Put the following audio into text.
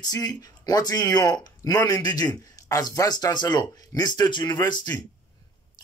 Tí wọ́n ti ń yan non-indigene as vice chancellor ní state university.